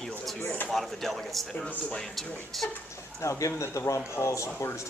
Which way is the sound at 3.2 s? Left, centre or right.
Left.